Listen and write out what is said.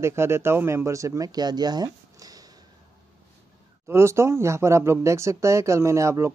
दिखा देता हूँ मेंबरशिप में क्या दिया है। तो दोस्तों यहाँ पर आप लोग देख सकते हैं, कल मैंने आप लोग।